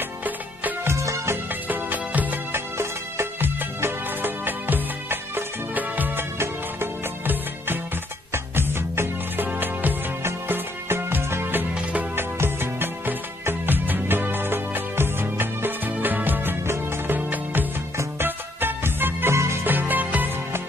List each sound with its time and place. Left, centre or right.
0.9 s music: right
1.5 s music: right
6.3 s music: right
7.2 s music: right
9.5 s music: right
10.2 s music: right
11.7 s music: right
12.2 s music: right
19.3 s music: right
19.6 s music: right